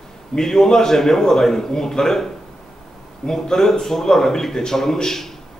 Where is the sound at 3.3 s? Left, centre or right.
Centre.